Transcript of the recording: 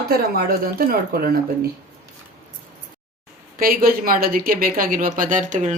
ಯಾವ ಥರ ಮಾಡೋದು ಅಂತ ನೋಡ್ಕೊಳ್ಳೋಣ ಬನ್ನಿ. ಕೈಗೊಜ್ಜು ಮಾಡೋದಕ್ಕೆ ಬೇಕಾಗಿರುವ ಪದಾರ್ಥಗಳು.